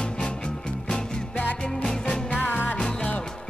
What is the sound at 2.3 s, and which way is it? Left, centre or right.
Music, left.